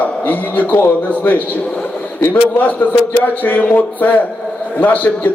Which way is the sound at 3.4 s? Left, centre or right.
Left.